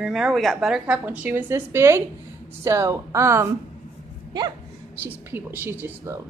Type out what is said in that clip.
Remember, we got Buttercup when she was this big. So, yeah, she's just a little.